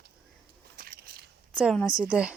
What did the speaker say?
Це у нас іде.